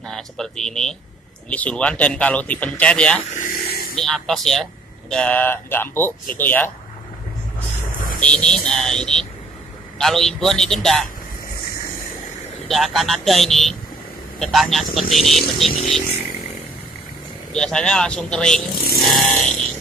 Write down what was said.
Nah, seperti ini. Ini suluhan, dan kalau dipencet ya, ini atas ya, nggak empuk gitu ya. Seperti ini. Nah, ini kalau imbon itu nggak akan ada ini getahnya seperti ini, bening ini. Biasanya langsung kering. Nah, ini.